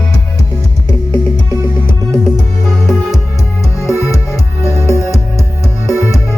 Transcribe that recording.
(no speech)